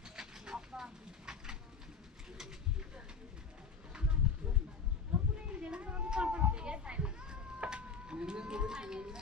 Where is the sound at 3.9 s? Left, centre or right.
Right.